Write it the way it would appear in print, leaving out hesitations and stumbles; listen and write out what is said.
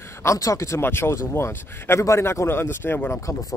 I'm talking to my chosen ones. Everybody not going to understand where I'm coming from.